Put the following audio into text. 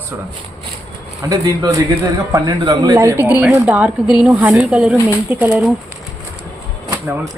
చూడండి, అంటే దీంట్లో దగ్గర దగ్గర 12 రంగులు అయితే ఏమో light green, dark green, honey colour, మెంతి కలరు. నెమలి.